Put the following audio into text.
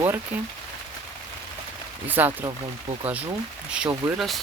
Горки. І завтра вам покажу, що виросло.